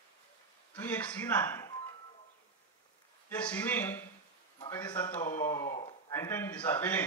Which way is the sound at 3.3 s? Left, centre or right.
Centre.